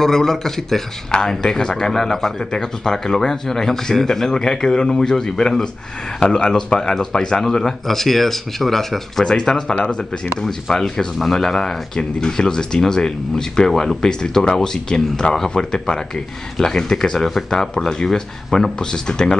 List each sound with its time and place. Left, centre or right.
0.0 s speech: centre
9.2 s speech: centre